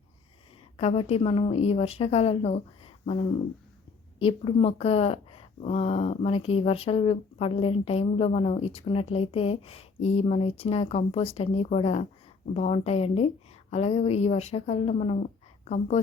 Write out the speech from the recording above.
కాబట్టి మనం ఈ వర్షాకాలంలో మనం ఎప్పుడు మొక్క మనకి వర్షాలు పడలేని టైంలో మనం ఇచ్చుకున్నట్లయితే ఈ మనం ఇచ్చిన కంపోస్ట్ అన్నీ కూడా బాగుంటాయండి. అలాగే ఈ వర్షాకాలంలో మనం కంపోస్ట్.